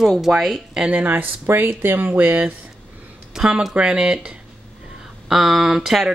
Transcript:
Were white, and then I sprayed them with pomegranate tattered.